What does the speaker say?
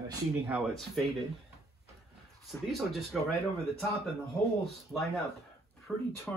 Sheeting, how it's faded. So these will just go right over the top and the holes line up pretty darn.